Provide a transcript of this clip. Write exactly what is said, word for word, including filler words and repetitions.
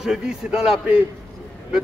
Je vis, c'est dans la paix.